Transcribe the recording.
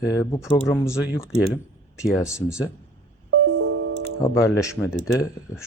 Bu programımızı yükleyelim PLC'mize. Haberleşme dedi.